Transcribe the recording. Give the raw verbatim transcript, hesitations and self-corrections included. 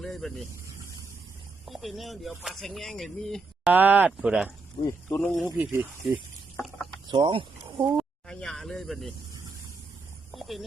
เลยแบบนี้ นี่เป็นแนวเดียวปลาสะแงงไงมี าดพูดอ่ะ อุ้ยตัวนึงพี่พี่พี่ สอง อาญาเลยแบบนี้ นี่เป็น